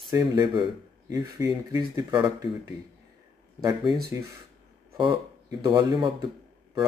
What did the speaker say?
Same labor, if we increase the productivity, that means if the volume of the